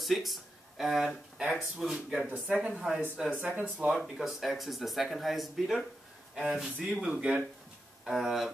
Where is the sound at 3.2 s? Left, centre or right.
Centre.